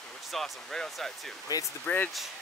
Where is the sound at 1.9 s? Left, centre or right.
Centre.